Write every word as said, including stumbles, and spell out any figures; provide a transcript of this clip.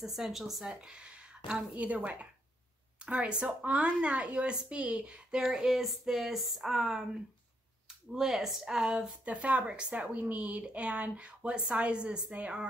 Essential Set, um, either way. All right, so on that U S B, there is this um, list of the fabrics that we need and what sizes they are.